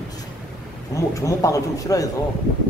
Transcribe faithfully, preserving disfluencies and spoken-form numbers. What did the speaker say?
조모, 조모빵을 좀 싫어해서.